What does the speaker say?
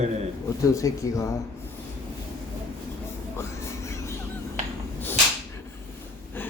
어떤 새끼가.